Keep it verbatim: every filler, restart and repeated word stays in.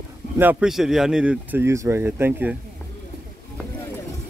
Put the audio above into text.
No, I appreciate it. I needed to use right here. Thank you.